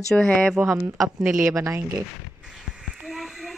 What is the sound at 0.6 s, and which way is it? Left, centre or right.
Speech, right.